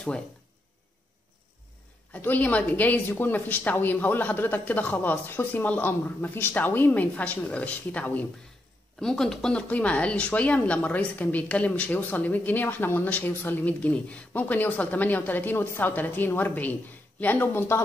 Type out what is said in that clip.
الأسواق. هتقول لي ما جايز يكون مفيش تعويم، هقول لحضرتك كده خلاص حسم الأمر، مفيش تعويم، ما ينفعش ما يبقاش فيه تعويم. ممكن تكون القيمة أقل شوية من لما الرئيس كان بيتكلم مش هيوصل ل 100 جنيه، ما إحنا ما قلناش هيوصل ل 100 جنيه، ممكن يوصل 38 و39 و40، لأنه بمنتهى.